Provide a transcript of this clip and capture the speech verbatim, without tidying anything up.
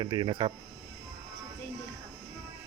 ดีนะครับ ชัดเจนดีค่ะ